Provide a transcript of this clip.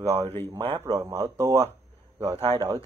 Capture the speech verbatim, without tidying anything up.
Rồi remap, rồi mở tua, rồi thay đổi.